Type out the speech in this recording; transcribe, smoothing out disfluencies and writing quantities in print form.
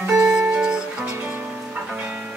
(no speech)